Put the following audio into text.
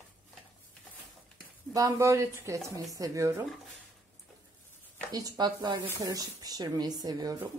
Ben böyle tüketmeyi seviyorum. İç baklayla karışık pişirmeyi seviyorum.